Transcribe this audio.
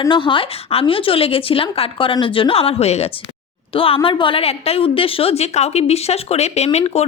হয়। আমিও চলে গেছিলাম কাট করানোর জন্য, আমার হয়ে গেছে। তো আমার বলার একটাই উদ্দেশ্য যে কাউকে বিশ্বাস করে পেমেন্ট।